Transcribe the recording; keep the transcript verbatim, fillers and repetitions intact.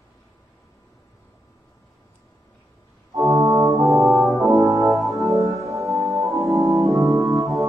(no speech)